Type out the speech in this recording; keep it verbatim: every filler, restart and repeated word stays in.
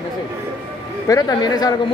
No sé. Pero también es algo muy